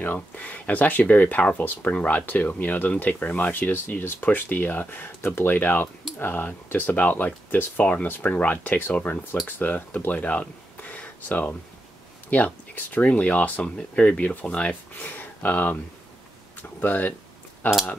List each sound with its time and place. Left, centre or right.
0.0 s speech: left
10.0 s a sound: left
12.3 s speech: left
15.0 s speech: left
16.8 s speech: left